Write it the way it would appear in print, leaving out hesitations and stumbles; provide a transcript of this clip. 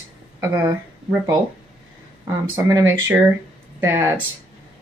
Of a ripple. So I'm going to make sure that